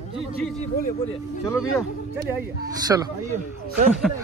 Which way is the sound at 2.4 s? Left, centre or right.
Centre.